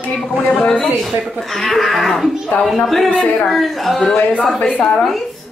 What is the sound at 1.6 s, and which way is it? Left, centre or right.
A woman's voice, centre.